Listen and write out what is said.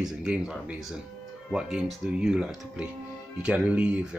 Games are amazing. What games do you like to play? You can leave.